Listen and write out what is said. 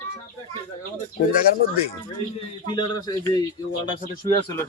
কোন জায়গার মধ্যে? এই যে পিলারের এই যে ওয়ালটার সাথে শুয়ে ছিল।